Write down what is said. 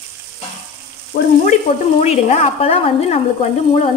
ஒரு மூடி போட்டு மூடிடுங்க. அப்போ தான் வந்து நம்மளுக்கு வந்து மூளை வந்து